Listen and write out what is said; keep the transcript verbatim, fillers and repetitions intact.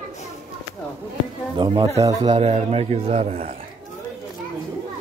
Domatesler ermek üzere.